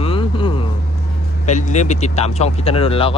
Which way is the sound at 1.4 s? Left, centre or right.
Left.